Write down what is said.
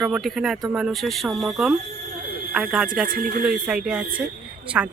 মোটামুটি এখানে এত মানুষের সমাগম, আর গাছগাছালিগুলো এই সাইডে আছে।